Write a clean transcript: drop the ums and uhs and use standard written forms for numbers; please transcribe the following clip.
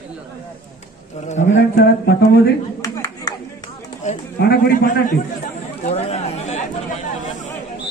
Tamilan Sarath 19, Panagudi 12.